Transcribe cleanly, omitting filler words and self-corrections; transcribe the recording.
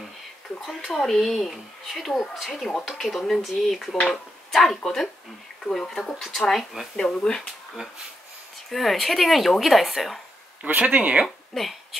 그 contouring, shadow, shading 어떻게 넣는지 그거 짤 있거든? 그거 옆에다 꼭 붙여라잉. 왜? 내 얼굴. 왜? 지금 shading을 여기다 했어요. 이거 shading이에요? 네.